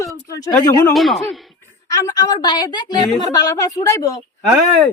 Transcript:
এই যে হুনো হুনো। আমার বাইরে দেখলে তোমার বালা ফা ছুড়াইবো। এই।